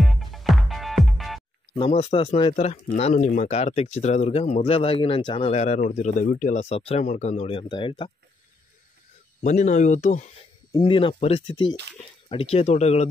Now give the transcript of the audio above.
ನಮಸ್ತೆ ಸ್ನೇಹಿತರೆ, ನಾನು ನಿಮ್ಮ ಕಾರ್ತಿಕ್ ಚಿತ್ರದುರ್ಗ. ಮೊದಲೇದಾಗಿ ನನ್ನ ಚಾನಲ್ ಯಾರ್ಯಾರು ನೋಡ್ತಿರೋ ದಯವಿಟ್ಟು ಎಲ್ಲ ಸಬ್ಸ್ಕ್ರೈಬ್ ಮಾಡ್ಕೊಂಡು ನೋಡಿ ಅಂತ ಹೇಳ್ತಾ ಬನ್ನಿ. ನಾವಿವತ್ತು ಇಂದಿನ ಪರಿಸ್ಥಿತಿ ಅಡಿಕೆ ತೋಟಗಳದ್ದು.